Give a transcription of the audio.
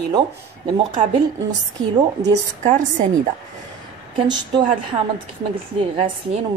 كيلو مقابل نص كيلو ديال السكر سنيده. كنشدو هاد الحامض كيف ما قلت لي غاسلين.